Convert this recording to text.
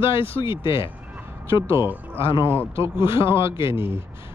大すぎて、ちょっと徳川家に。